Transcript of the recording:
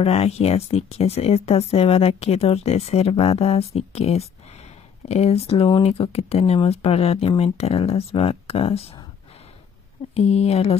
Forraje, así que esta cebada quedó reservada, así que es lo único que tenemos para alimentar a las vacas y a los.